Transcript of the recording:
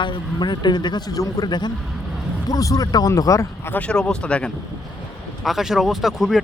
মানে টেনে দেখাচ্ছি, জুম করে দেখেন, প্রচুর একটা অন্ধকার। আকাশের অবস্থা দেখেন, আকাশের অবস্থা খুবই।